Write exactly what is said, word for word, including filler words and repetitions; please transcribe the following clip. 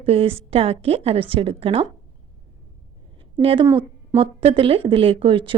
പേസ്റ്റാക്കി അരച്ചെടുക്കണം. ഇനി അത് മൊത്തത്തിൽ ഇതിലേക്ക് ഒഴിച്ച്.